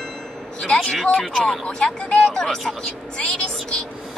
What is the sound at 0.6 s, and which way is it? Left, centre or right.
Speech, centre.